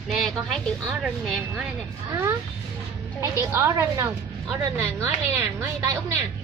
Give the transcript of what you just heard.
Nè, con thấy chữ orange nè, ngó đây nè. Đó. Thấy chữ orange không? Orange nè, ngó đây nè, ngó tay Út nè.